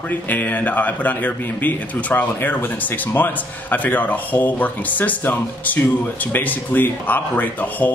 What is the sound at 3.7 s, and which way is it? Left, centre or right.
A man's voice, left.